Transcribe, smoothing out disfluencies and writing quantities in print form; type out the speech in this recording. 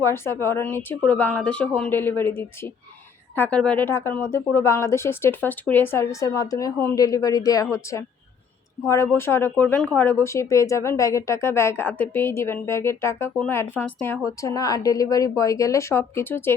হোয়াটসঅ্যাপে অর্ডার নিচ্ছি, পুরো বাংলাদেশে হোম ডেলিভারি দিচ্ছি। ঢাকার বাইরে, ঢাকার মধ্যে পুরো বাংলাদেশে stayed fast courier সার্ভিসের মাধ্যমে হোম ডেলিভারি দেওয়া হচ্ছে। ঘরে বসে অর্ডার করবেন, ঘরে বসেই পেয়ে যাবেন। ব্যাগের টাকা ব্যাগ হাতে পেয়েই দিবেন। ব্যাগের টাকা কোনো অ্যাডভান্স নেওয়া হচ্ছে না। আর ডেলিভারি বয় গেলে সব কিছু চেক।